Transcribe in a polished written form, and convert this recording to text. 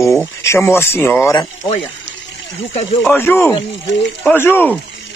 Chamou a senhora. Olha, Juca veio. Ô, Ju! Ô, Ju!